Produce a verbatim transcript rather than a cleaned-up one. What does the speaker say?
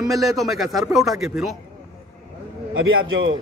M L A तो मैं क्या सर पे उठा के फिरूं? अभी आप जो।